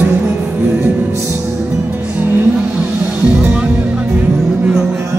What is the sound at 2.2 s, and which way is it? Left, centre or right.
Music, right.